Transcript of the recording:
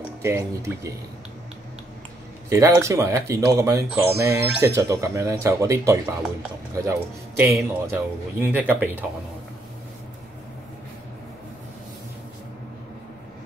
唔驚呢啲嘢。其他嗰村民一見到我咁樣講咧，即係着到咁樣咧，就嗰啲對白會唔同，佢就驚我，就已經即刻避堂我。